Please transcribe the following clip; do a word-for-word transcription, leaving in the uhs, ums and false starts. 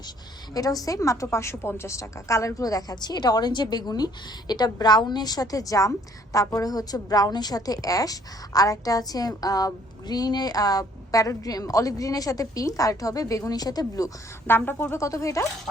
এটাও সেম, মাত্র পাঁচশো পঞ্চাশ টাকা। কালারগুলো দেখাচ্ছি। এটা অরেঞ্জে বেগুনি, এটা ব্রাউনের সাথে জাম, তারপরে হচ্ছে ব্রাউনের সাথে অ্যাশ, আর একটা আছে গ্রিনের parrot green, olive গ্রিনের সাথে পিঙ্ক, আর একটা হবে বেগুনির সাথে ব্লু। দামটা পড়বে কত ভাই এটা?